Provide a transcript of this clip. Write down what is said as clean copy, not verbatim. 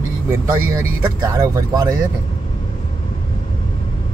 Đi miền Tây hay đi tất cả đều phải qua đây hết này.